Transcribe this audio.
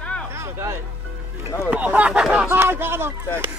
I got him.